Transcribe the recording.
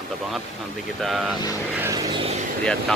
Mantap banget. Nanti kita lihat.